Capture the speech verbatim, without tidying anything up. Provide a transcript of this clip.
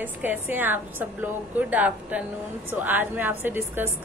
कैसे हैं आप सब लोग? Good afternoon. सो आज मैं आपसे डिस्कस।